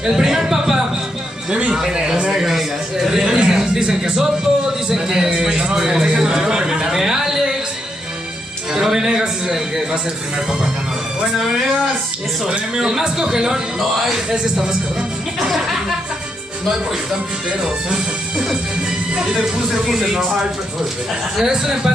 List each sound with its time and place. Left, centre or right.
0.0 s a sound: centre
1.5 s a man's voice: right
5.8 s a man's voice: centre
6.4 s a man's voice: right
8.7 s a man's voice: centre
12.4 s a man's voice: centre
15.4 s music: centre
17.6 s speech: right
19.3 s a man's voice: centre